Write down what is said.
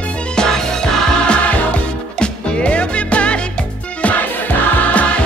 Shine your light on. Everybody, shine your light.